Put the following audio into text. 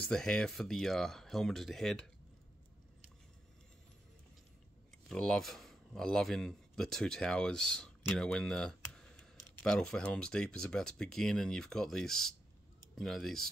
The hair for the helmeted head. But I love in the Two Towers, you know, when the battle for Helm's Deep is about to begin and you've got these, you know, these